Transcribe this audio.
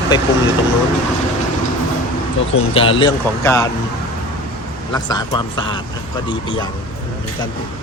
ไปปรุงอยู่ตรงนู้น ก็คงจะเรื่องของการ รักษาความสะอาดนะก็ดีไปอย่างเหมือนกัน